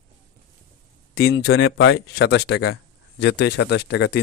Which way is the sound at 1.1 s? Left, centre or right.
Left.